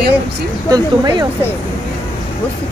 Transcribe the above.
350. بصي.